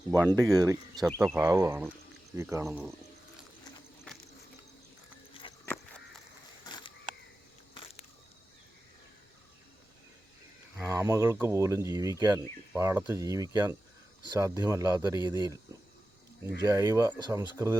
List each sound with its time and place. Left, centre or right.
0.1 s speech: centre
1.0 s speech: centre
6.7 s a sound: centre
10.8 s speech: centre
16.6 s speech: centre